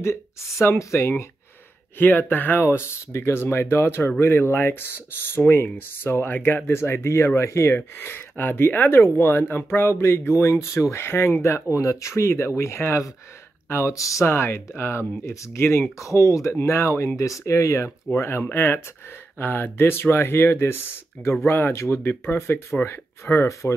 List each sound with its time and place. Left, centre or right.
0.0 s speech: left
2.0 s speech: left
11.7 s speech: left
14.2 s speech: left